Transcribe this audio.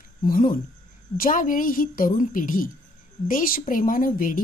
म्हणून ज्यावेळी ही तरुण पिढी देशप्रेमानं वेडी.